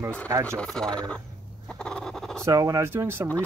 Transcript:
Most agile flyer. So when I was doing some